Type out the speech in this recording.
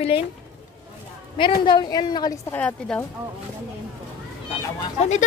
Bilhin? Meron daw, yan nakalista kay ate daw. Oo, galing po. Saan ito?